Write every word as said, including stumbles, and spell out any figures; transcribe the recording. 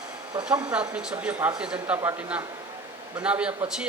પ્રથમ પ્રાથમિક સભ્ય ભારતીય જનતા પાર્ટીના બનાવ્યા પછી.